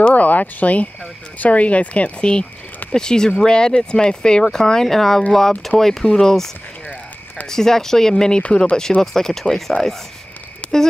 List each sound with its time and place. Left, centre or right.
0.1 s speech: left; by 8.4 s centre
8.4 s speech: left; by 9.9 s centre
10.6 s a sound: left